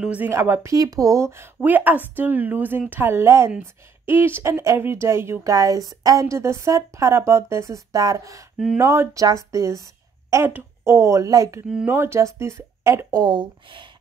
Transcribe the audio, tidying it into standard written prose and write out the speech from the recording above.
Losing our people, we are still losing talents each and every day, you guys. And the sad part about this is that no justice at all, like no justice at all.